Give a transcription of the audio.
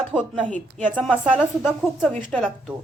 होत नाहीत. याचा मसाला सुद्धा खूप चविष्ट लागतो.